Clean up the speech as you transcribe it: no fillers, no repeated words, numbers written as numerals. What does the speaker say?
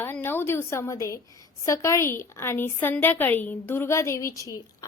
9 दिवसामध्ये सकाळी आणि संध्याकाळी दुर्गा देवीची.